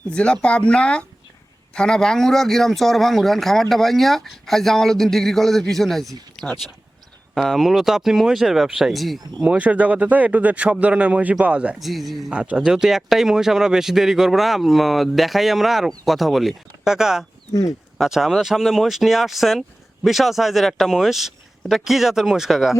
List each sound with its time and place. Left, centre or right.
0.1 s speech: centre
9.4 s speech: centre
11.8 s speech: centre
12.3 s speech: centre